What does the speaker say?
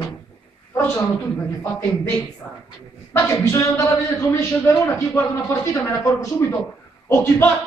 Però ce l'hanno tutti perché fa tendenza. Ma che bisogna andare a vedere come esce il Verona, chi guarda una partita me ne accorgo subito, o chi batte.